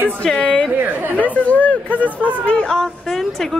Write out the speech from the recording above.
This is Jade, and this is Luke, because it's supposed to be authentic.